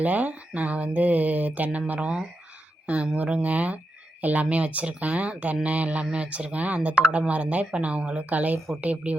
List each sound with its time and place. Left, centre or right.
0.0 s speech: right